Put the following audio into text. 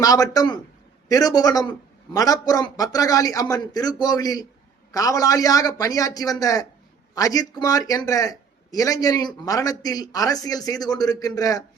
மாவட்டம் திருபுவனம் மடப்புரம் பத்ரகாளி அம்மன் திருக்கோவிலில் காவலாளியாக பணியாற்றி வந்த அஜித்குமார் என்ற இளைஞனின் மரணத்தில் அரசியல் செய்து கொண்டிருக்கின்ற